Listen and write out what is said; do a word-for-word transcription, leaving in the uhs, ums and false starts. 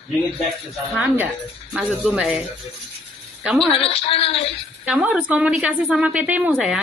Paham nggak maksudku, Mbak, ya? Kamu harus kamu harus komunikasi sama P T-mu, sayang.